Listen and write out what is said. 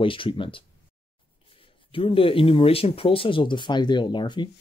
Waste treatment. During the enumeration process of the 5-day-old larvae,